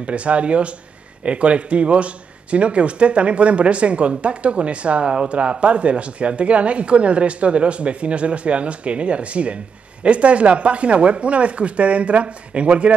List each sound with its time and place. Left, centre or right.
0.0 s speech: right